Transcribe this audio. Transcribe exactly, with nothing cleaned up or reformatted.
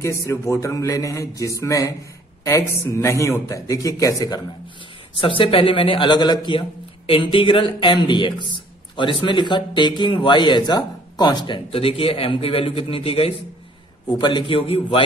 के सिर्फ वो टर्म लेने हैं जिसमें x नहीं होता है। देखिए कैसे करना है। सबसे पहले मैंने अलग अलग किया integral m dx और इसमें लिखा taking y as a constant. तो देखिए m की वैल्यू कितनी थी गाइस, ऊपर लिखी होगी y।